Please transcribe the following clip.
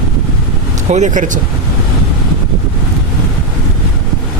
हो दे खर्च.